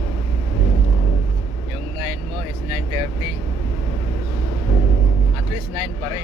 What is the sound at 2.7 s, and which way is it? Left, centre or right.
Vehicle, centre.